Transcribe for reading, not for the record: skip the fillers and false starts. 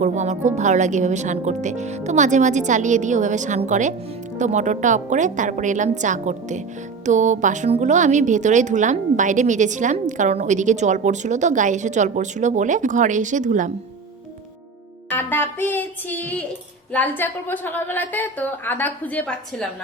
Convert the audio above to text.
করবো, আমার খুব ভালো লাগে এভাবে স্নান করতে। তো মাঝে মাঝে চালিয়ে দিয়ে ওভাবে স্নান করে। তো মোটরটা অফ করে তারপরে এলাম চা করতে। তো বাসনগুলো আমি ভেতরেই ধুলাম, বাইরে মেজেছিলাম কারণ ওইদিকে জল পড়ছিলো, তো গায়ে এসে জল পড়ছিলো বলে ঘরে এসে ধুলাম। আদা পেয়েছি, লাল চা করবো সকালবেলাতে, তো আদা খুঁজে পাচ্ছিলাম না।